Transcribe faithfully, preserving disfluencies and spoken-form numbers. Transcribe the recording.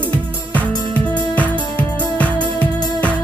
(no speech)